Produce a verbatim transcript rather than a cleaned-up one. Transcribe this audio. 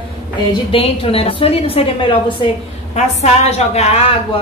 É, de dentro, né? Sueli, não seria melhor você passar, jogar água?